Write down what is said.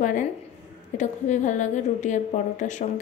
পারেন, এটা খুবই ভালো লাগে রুটি আর পরোটার সঙ্গে।